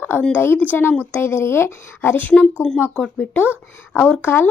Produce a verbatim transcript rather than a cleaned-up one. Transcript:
ಒಂದು ಐದು ಜನ ಮುತ್ತೈದೆಯರಿಗೆ ಅರಿಶಿಣ ಕುಂಕುಮ ಕೊಟ್ಬಿಟ್ಟು ಅವ್ರ ಕಾಲು.